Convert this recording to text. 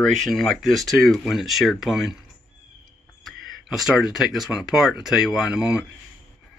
Like this too when it's shared plumbing. I've started to take this one apart. I'll tell you why in a moment.